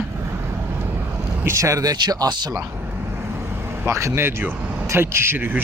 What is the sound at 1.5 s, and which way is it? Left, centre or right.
Speech, right.